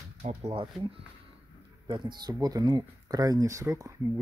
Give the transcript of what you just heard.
Оплату. Пятница, суббота. Ну, крайний срок.